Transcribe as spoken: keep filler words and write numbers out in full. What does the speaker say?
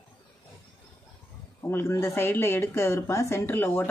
உங்களுக்கு இந்த சைடில் எடுக்க விருப்பம் சென்டரில் ஓட்டை.